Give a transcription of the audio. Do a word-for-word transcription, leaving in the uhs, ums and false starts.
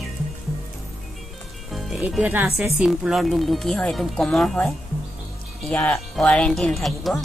এইটো এটা আছে চিম্পুলৰ ডুগডুগি হয়, এইটো কমৰ হয়, ইয়াৰ ৱাৰেণ্টি নাথাকিব।